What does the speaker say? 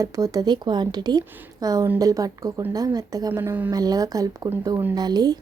సరిపోతుంది క్వాంటిటీ. ఉండలు పట్టుకోకుండా మెత్తగా మనం మెల్లగా కలుపుకుంటూ ఉండాలి.